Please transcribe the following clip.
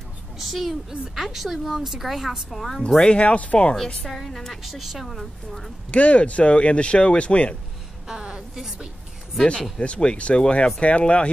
She actually belongs to Greyhouse Farms. Greyhouse Farms. Yes, sir, and I'm actually showing them for them. Good. So, and the show is when? This week. This week. So we'll have cattle out here.